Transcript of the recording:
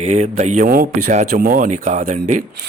దయ్యమో పిశాచమో అని కాదండి.